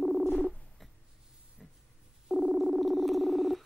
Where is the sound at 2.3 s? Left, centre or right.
Centre.